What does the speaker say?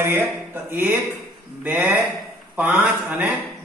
તો 1, 2, 5 અને